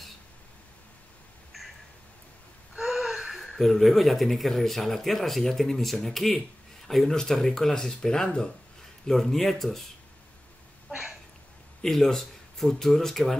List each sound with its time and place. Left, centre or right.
2.8 s speech: centre
11.8 s speech: centre